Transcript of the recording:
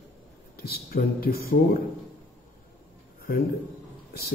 It is 24 and